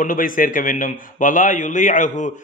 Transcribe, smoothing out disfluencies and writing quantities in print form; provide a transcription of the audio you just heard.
கொண்டு போய் சேர்க்க வேண்டும். வலா யுலிஅஹு.